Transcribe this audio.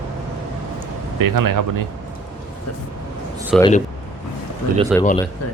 เปข้างไหนครับวันนี้ เสยหรือจะเสยหมดเลย